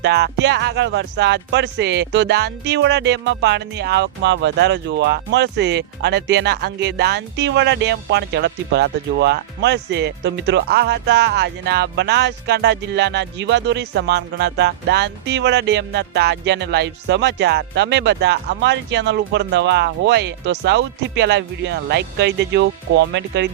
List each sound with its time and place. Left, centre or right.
0.0 s speech: right